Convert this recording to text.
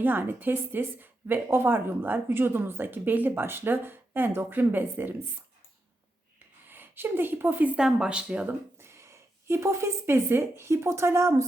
Yani testis ve ovaryumlar vücudumuzdaki belli başlı endokrin bezlerimiz. Şimdi hipofizden başlayalım. Hipofiz bezi hipotalamus